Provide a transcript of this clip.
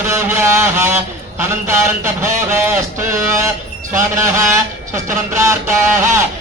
దేవ్యాః అనంతానంత భోగోస్తు స్వామినః స్వస్తి మంత్రార్థాః.